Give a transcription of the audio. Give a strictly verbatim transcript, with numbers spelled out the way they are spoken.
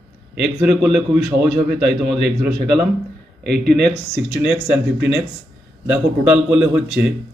X ধরে করলে খুবই সহজ হবে, তাই তোমাদের এক্স ধরে শেখালাম। Eighteen x, sixteen x and fifteen x. দেখো, টোটাল করলে হচ্ছে।